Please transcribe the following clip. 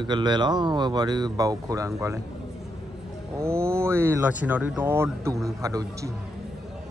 ကလဲၤလီၤ ဝဲဘၣ်ဒုးဘၣ်အိၣ်ခိးတၢ်ကွၢ်လဲၣ်, အိ လီၤဆ့ၣ်နီၤဒုးဒီဒူၣ်န့ၣ်ဖးဒိၣ်ကံ.